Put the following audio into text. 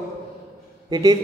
It is.